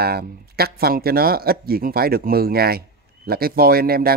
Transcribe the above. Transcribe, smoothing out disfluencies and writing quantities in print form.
Cắt phân cho nó ít gì cũng phải được 10 ngày là cái vôi anh em đang.